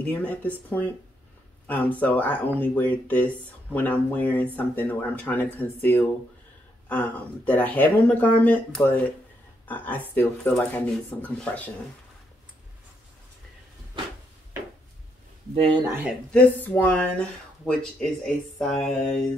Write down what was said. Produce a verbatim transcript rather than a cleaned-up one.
Medium at this point. Um, so I only wear this when I'm wearing something where I'm trying to conceal um, that I have on the garment, but I, I still feel like I need some compression. Then I have this one, which is a size